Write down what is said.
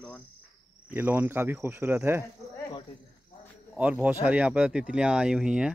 ये लॉन काफ़ी खूबसूरत है और बहुत सारी यहाँ पर तितलियाँ आई हुई हैं।